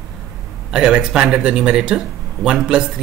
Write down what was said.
I have expanded the numerator. 1 plus 3